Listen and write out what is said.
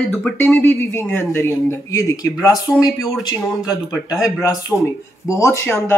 दुपट्टे में भी वीविंग है अंदर ही अंदर। ये देखिए ब्रासो में प्योर चिनोन का दुपट्टा है, ब्रासो में बहुत शानदार।